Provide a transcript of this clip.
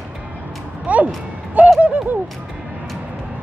Oh! Oh!